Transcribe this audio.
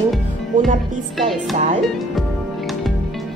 Una pizca de sal.